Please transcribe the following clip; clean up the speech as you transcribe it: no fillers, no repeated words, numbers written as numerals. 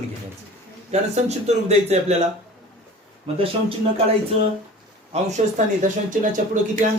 घेण्याचं, कारण संक्षिप्त रूप द्यायचंय आपल्याला. मग दशांश चिन्ह काढायचं. अंशस्थानी दशांश चिन्हाच्या पुढे किती अंक?